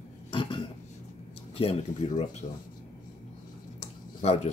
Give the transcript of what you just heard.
Jammed the computer up, so if I'd have just